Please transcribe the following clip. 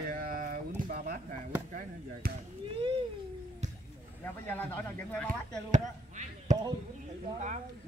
Quýnh ba bát nè, quýnh cái nữa giờ coi. Giờ bây giờ là đội nào dựng lên ba bát chơi luôn đó. Thôi quýnh tự do.